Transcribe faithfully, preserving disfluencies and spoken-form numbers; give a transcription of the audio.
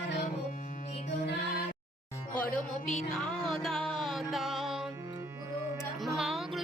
পরম পিতা দাতা। মহাগুরু।